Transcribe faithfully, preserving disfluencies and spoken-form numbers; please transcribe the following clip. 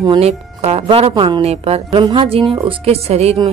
होने का वर मांगने पर ब्रह्मा जी ने उसके शरीर में।